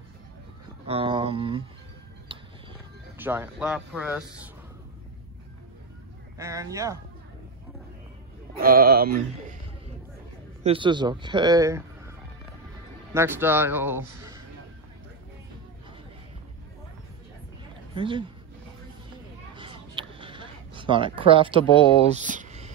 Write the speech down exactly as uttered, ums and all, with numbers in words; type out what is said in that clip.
Um, Giant Lapras. And yeah. Um, this is okay. Next aisle. Sonic Craftables.